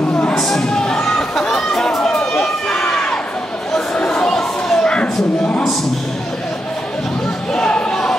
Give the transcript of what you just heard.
Awesome. That's awesome.